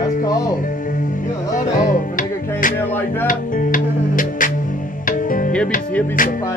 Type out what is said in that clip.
That's cold. Yeah, love that. Oh, if a nigga came in like that, he'll be surprised.